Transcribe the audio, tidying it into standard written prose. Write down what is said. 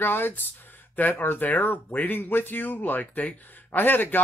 Guides that are there waiting with you. Like I had a guy.